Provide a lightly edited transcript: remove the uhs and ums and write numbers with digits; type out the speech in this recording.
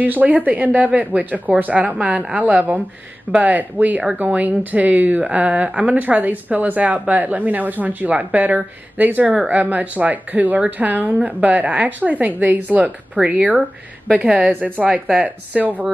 Usually at the end of it, which of course I don't mind. I love them. But we are going to, I'm going to try these pillows out, but let me know which ones you like better. These are a much like cooler tone, but I actually think these look prettier because it's like that silver.